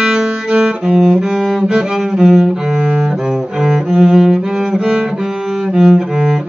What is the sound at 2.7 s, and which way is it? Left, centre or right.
Cello, right.